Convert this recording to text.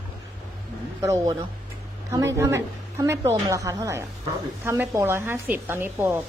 โปรเนาะถ้าไม่โปรมันราคาเท่าไหร่อ่ะ ถ้าไม่โปร150ตอนนี้โปร